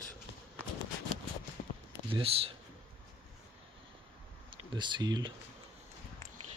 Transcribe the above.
This, the seal.